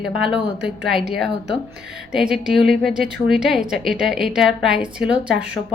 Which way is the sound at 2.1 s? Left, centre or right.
Centre.